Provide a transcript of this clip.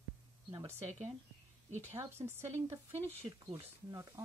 Number second, it helps in selling the finished goods, not